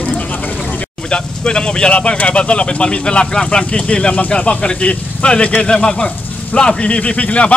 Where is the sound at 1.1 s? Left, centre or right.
Centre.